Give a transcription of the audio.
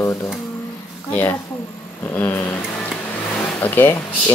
Tuh. Ya. Oke.